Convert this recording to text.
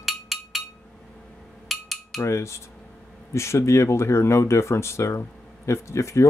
Raised. You should be able to hear no difference there. If you